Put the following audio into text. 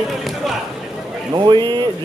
Ну и.